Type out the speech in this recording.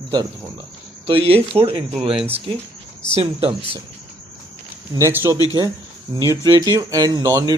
दर्द होना। तो ये फूड इंटॉलरेंस की सिम्टम्स हैं। नेक्स्ट टॉपिक है nutritive and non.